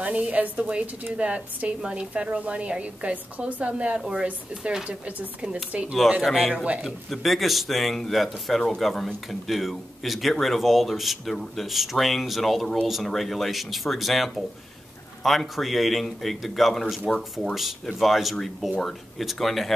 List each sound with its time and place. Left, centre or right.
0.0 s a woman's voice: right
6.2 s speech: centre